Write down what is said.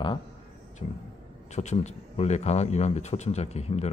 좀 초점, 원래 광학 이만배 초점 잡기 힘들어.